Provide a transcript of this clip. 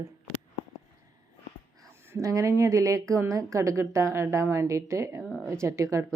അങ്ങനെ ഇനി ഇതിലേക്ക് ഒന്ന് കടുകിടാൻ വേണ്ടിയിട്ട് ചട്ടിയൊക്കെ അടുപ്പത്ത്.